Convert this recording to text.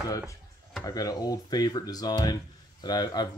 Such. I've got an old favorite design that I've